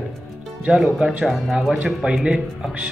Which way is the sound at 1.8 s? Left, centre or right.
Centre.